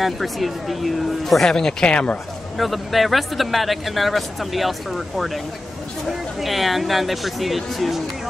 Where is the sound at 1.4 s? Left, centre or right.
Centre.